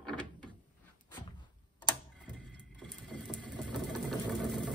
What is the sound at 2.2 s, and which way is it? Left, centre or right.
Vehicle, centre.